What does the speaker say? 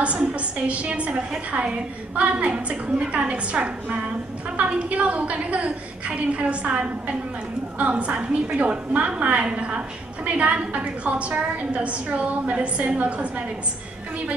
And crustaceans ในประเทศไทย ว่าอันไหนมันจะคุ้มในการ extract ออกมาเพราะตอนนี้ที่เรารู้กันก็คือไคตินไคโตซานเป็นเหมือนสารที่มีประโยชน์มากมายเลยนะคะ ทั้งในด้าน agriculture, industrial, medicine และ cosmetics ก็มีประ